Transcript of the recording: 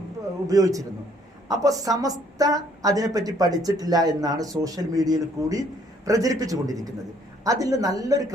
ഉപയോഗിച്ചിരുന്നു. അപ്പോൾ സമസ്ത അതിനെപ്പറ്റി പഠിച്ചിട്ടില്ല എന്നാണ് സോഷ്യൽ മീഡിയയിൽ കൂടി പ്രചരിപ്പിച്ചു കൊണ്ടിരിക്കുന്നത്. അതിൽ നല്ലൊരു